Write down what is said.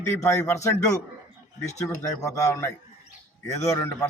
95% distribution అయిపోతూ ఉన్నాయి. ఏదో 2.